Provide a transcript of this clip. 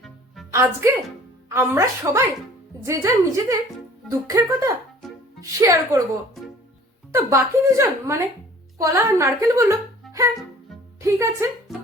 আজকে আমরা সবাই যে যার নিজেদের দুঃখের কথা শেয়ার করব। তো বাকি দুজন মানে কলা আর নারকেল বলল, হ্যাঁ ঠিক আছে।